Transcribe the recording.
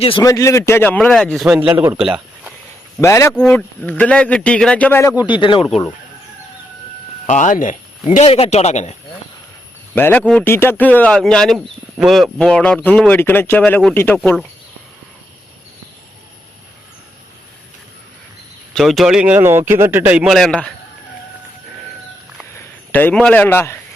അഡ്ജസ്റ്റ്മെന്റിൽ കിട്ടിയാൽ നമ്മളൊരു അഡ്ജസ്റ്റ്മെന്റിലാണ് കൊടുക്കില്ല. വില കൂടുതലായി കിട്ടിക്കണ വെച്ചാൽ വില കൂട്ടിയിട്ട് തന്നെ കൊടുക്കുള്ളൂ. ആ തന്നെ എന്റെ കച്ചവടം അങ്ങനെ. വില കൂട്ടിയിട്ടൊക്കെ ഞാൻ പോണടത്തുനിന്ന് മേടിക്കണ വെച്ചാൽ വില കൂട്ടിയിട്ടൊക്കെ ഉള്ളൂ. ചോദിച്ചോളി, ഇങ്ങനെ നോക്കി നിന്നിട്ട് ടൈം കളയണ്ട, ടൈം കളയണ്ട.